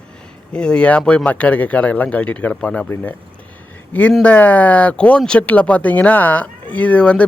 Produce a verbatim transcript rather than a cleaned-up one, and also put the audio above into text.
இது ஏன் போய் மக்களுக்கு கடையெல்லாம் கழட்டிட்டு கிடப்பானு அப்படின்னு. இந்த கோன் செட்டில் பார்த்தீங்கன்னா இது வந்து.